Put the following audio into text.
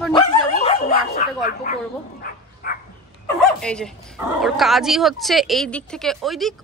নিচে যাবো, মার সাথে গল্প করব। এই যে ওর কাজই হচ্ছে এই দিক থেকে ওই দিক।